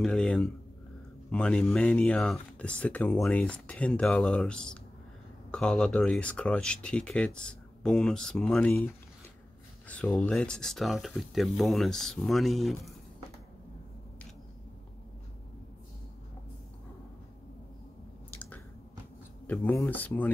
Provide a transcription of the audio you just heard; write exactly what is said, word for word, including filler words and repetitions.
Million Money Mania. The second one is ten dollars Car Lottery scratch tickets bonus money. So let's start with the bonus money. The bonus money.